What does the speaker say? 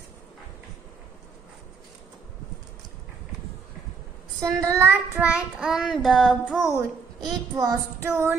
Cinderella tried on the boot. It was too